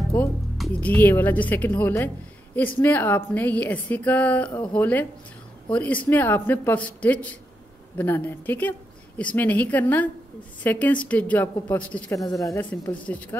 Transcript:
आपको जी ए वाला जो सेकंड होल है इसमें आपने ये SC का होल है और इसमें आपने पफ स्टिच बनाना है, ठीक है। इसमें नहीं करना, सेकंड स्टिच जो आपको पफ स्टिच का नज़र आ रहा है सिंपल स्टिच का।